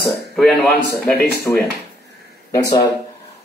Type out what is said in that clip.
2n ones, that is 2n. That's all.